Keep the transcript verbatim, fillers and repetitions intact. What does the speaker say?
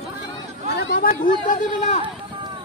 আরে বাবা, ঘুরতে দিবি না।